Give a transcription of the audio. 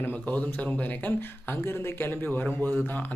நம்ம கௌதம் சாரும் பார்த்தீங்கன்னாக்கா அங்கேருந்து கிளம்பி வரும்போது தான்.